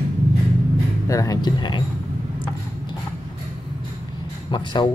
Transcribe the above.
Đây là hàng chính hãng. Mặt sau.